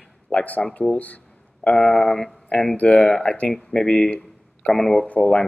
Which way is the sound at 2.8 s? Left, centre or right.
Left.